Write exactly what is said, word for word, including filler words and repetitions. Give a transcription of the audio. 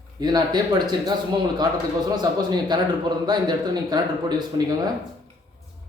இது நான் டேப் அடிச்சிருக்கேன், சும்மா உங்களுக்கு காட்டுறதுக்கோசரம். சப்போஸ் நீங்கள் கனெக்டர் போடுறதா இந்த இடத்துல நீங்கள் கனெக்டர் போட்டு யூஸ் பண்ணிக்கோங்க.